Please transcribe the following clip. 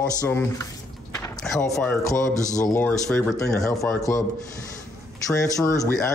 Awesome Hellfire Club. This is Alora's favorite thing, a Hellfire Club transfers. We